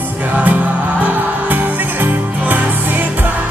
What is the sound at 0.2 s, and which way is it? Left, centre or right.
Music, right.